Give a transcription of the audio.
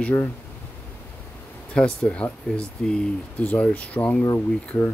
Measure. Test it. Is the desire stronger, weaker?